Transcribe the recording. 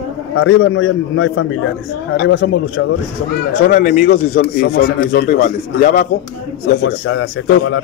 Arriba no hay familiares, arriba somos luchadores y somos Son enemigos y son rivales. Y abajo ya se acaba la.